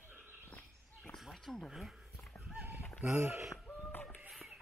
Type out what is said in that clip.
It's wet under here. No.